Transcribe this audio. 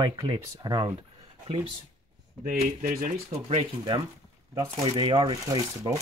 Clips around. Clips, there is a risk of breaking them. That's why they are replaceable.